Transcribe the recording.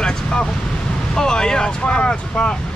来100块，好啊，100。 100。